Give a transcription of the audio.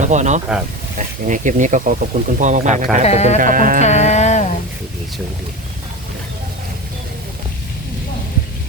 นะพ่อเนาะ ครับ ยังไงคลิปนี้ก็ขอขอบคุณคุณพ่อมากๆนะครับขอบคุณครับ ขอบคุณค่ะ โชคดีโชคดี